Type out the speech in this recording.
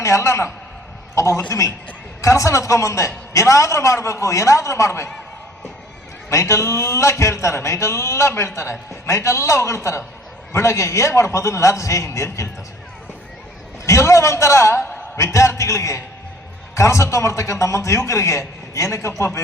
ಅಲ್ಲ, ನಾನು ಒಬ್ಬ ಉದ್ಯಮಿ. ಕನಸನ್ನು ಹೊತ್ಕೊಂಬಂದೆ, ಏನಾದ್ರೂ ಮಾಡಬೇಕು, ಏನಾದ್ರೂ ಮಾಡಬೇಕು. ನೈಟೆಲ್ಲ ಕೇಳ್ತಾರೆ, ನೈಟೆಲ್ಲ ಬೀಳ್ತಾರೆ, ನೈಟೆಲ್ಲ ಹೊಗಳ್ತಾರೆ. ಬೆಳಗ್ಗೆ ಏನ್ ಮಾಡು ಪದನ ರಾತ್ರಿ ಹಿಂದೆ ಏನು ಕೇಳ್ತಾರೆ. ಎಲ್ಲೋ ಒಂಥರ ವಿದ್ಯಾರ್ಥಿಗಳಿಗೆ, ಕನಸು ತೊಗೊಂಬರ್ತಕ್ಕಂಥ ನಮ್ಮಂಥ ಯುವಕರಿಗೆ ಏನಕ್ಕಪ್ಪ ಬೇಕು?